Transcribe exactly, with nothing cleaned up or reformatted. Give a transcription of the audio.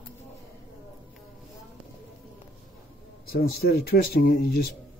So instead of twisting it, you just